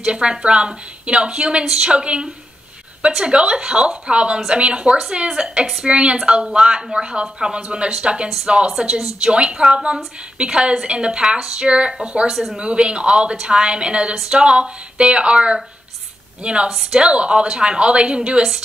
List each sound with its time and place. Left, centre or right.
0.0 s a woman's voice: right
3.3 s a woman's voice: right
9.3 s a woman's voice: right
9.6 s speech: centre
10.3 s a woman's voice: right
11.2 s speech: centre
11.6 s a woman's voice: right